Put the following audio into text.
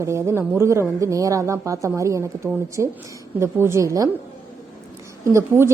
கிடையாது. நான் முருகரை வந்து நேராக தான் பார்த்த மாதிரி எனக்கு தோணுச்சு இந்த பூஜையில். இந்த பூஜை.